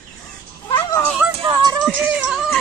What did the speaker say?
मैं बहुत मारूंगी यार।